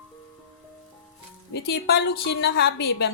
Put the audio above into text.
วิธีปั้นลูกชิ้นนะคะ บีบแบบ